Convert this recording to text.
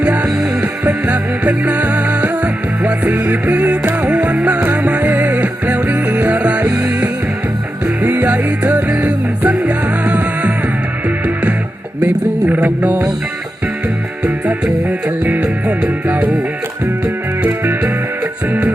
ยันเป็นหนักเป็นหนา ว่า4 ปีจะหวนมาใหม่ แล้วนี่อะไร ที่ใหญ่เธอลืมสัญญา ไม่พลื้อหรอกน้อง ถ้าเธอจะลืมคนเก่า ฉัน